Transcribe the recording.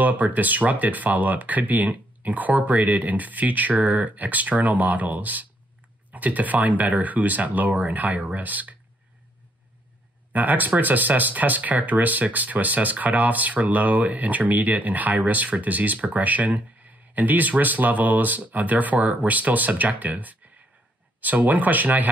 Or disrupted follow-up could be incorporated in future external models to define better who's at lower and higher risk. Now, experts assess test characteristics to assess cutoffs for low, intermediate, and high risk for disease progression, and these risk levels, therefore, were still subjective. So one question I